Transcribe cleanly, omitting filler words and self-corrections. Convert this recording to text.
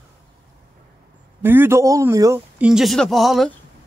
Büyüğü de olmuyor. İncesi de pahalı.